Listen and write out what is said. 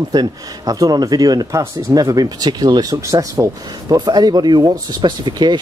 Something I've done on a video in the past, it's never been particularly successful, but for anybody who wants the specification